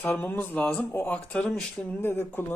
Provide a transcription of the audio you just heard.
Aktarmamız lazım. O aktarım işleminde de kullanılan